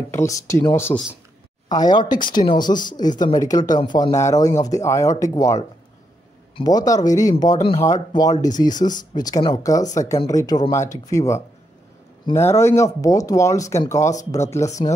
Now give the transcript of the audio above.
Mitral stenosis. Aortic stenosis is the medical term for narrowing of the aortic valve. Both are very important heart valve diseases which can occur secondary to rheumatic fever. Narrowing of both valves can cause breathlessness.